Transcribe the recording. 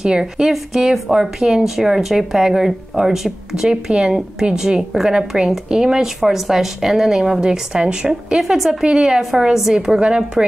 Here, if GIF or PNG or JPEG or JPEG, we're gonna print image forward slash and the name of the extension. If it's a PDF or a zip, we're gonna print